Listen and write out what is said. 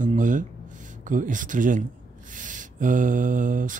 그 에스트로겐.